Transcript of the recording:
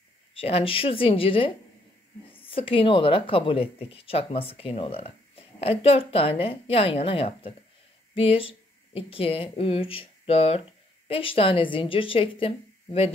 Yani şu zinciri sık iğne olarak kabul ettik. Çakma sık iğne olarak. Yani 4 tane yan yana yaptık. 1, 2, 3, 4, 5 tane zincir çektim ve